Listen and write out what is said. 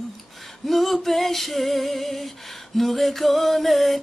Nou péché, nou rekonèt.